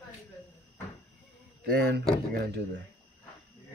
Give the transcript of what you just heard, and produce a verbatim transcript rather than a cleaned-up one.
Then you're gonna do the